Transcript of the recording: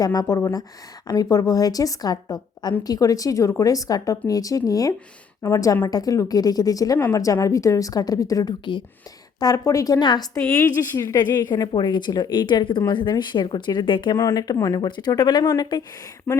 জামা পরবো না, আমি পরবো হয়েছে স্কার্ট টপ। আমি কি করেছি, জোর করে স্কার্ট টপ নিয়েছি, নিয়ে আমার জামাটাকে লুকিয়ে রেখে দিয়েছিলাম আমার জামার ভিতরে, স্কার্টের ভিতরে ঢুকিয়ে। তারপর এখানে আসতে এই যে সিঁড়িটা যে এখানে পড়ে গেছিলো, এইটা আর কি তোমার সাথে আমি শেয়ার করছি। এটা দেখে আমার অনেকটা মনে পড়ছে, ছোটোবেলায় আমি অনেকটাই মানে।